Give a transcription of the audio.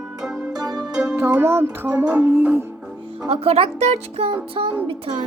Tamam, iyi. A, karakter çıkartan bir tane.